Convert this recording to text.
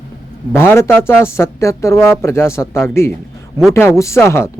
भारताचा 77वा प्रजासत्ताक दिन मोठ्या उत्साहात.